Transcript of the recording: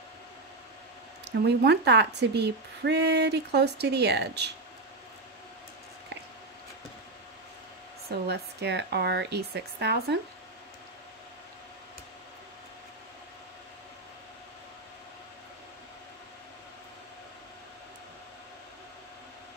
And we want that to be pretty close to the edge. Okay. So let's get our E6000.